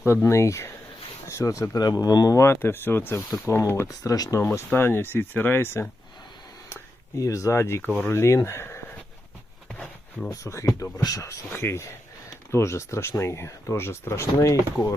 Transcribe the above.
Складний. Все це треба вимивати, все це в такому от страшному стані, всі ці рейси. І взаді ковролін. Ну, сухий, добре, що сухий. Тоже страшний, тоже страшний.